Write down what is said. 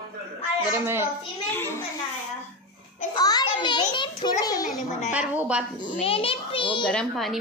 गर्म है। कॉफी मैंने बनाया और मैंने थोड़ा सा मैंने बनाया, पर वो बात नहीं, वो गर्म पानी।